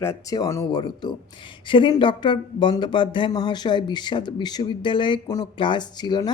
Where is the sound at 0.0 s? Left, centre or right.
Centre.